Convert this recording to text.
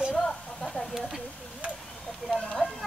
ではワカサギを中心にこちらのアジ。